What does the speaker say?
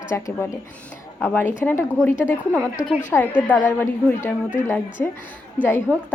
যাকে বলে। আবার এখানে একটা ঘড়িটা দেখুন, আমার তো খুব সায়কের দাদার বাড়ির ঘড়িটার মতোই লাগছে। যাই হোক।